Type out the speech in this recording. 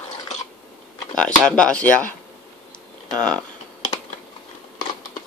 大山巴士啊，啊！